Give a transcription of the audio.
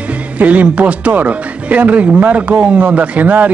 El impostor, Enric Marco, un nondagenario.